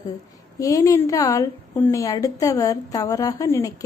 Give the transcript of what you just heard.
ஏனென்றால் உன்னை அடுத்தவர் தவறாக நினைக்க.